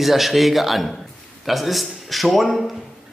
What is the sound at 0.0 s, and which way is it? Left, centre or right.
Speech, centre.